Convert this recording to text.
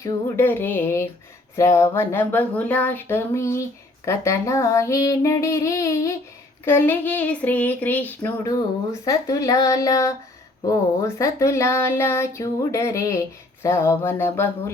చూడరే శ్రావణ బహుళాష్టమి కథలాయే నడిరే కలిగే శ్రీకృష్ణుడు సతులాల ఓ సతులాల చూడరే శ్రావణ బహుళ.